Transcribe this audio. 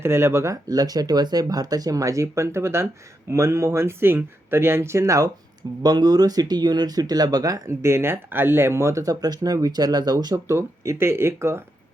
आलेलं आहे बघा, लक्षात ठेवायचं आहे. भारताचे माजी पंतप्रधान मनमोहन सिंग, तर यांचे नाव बंगळुरू सिटी युनिव्हर्सिटीला बघा देण्यात आले आहे. महत्त्वाचा प्रश्न विचारला जाऊ शकतो. इथे एक.